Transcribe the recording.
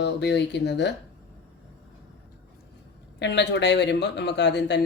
ഉപയോഗിക്കുന്നത്. എണ്ണ ചൂടായി വരുമ്പോൾ നമുക്കാദ്യം തന്നെ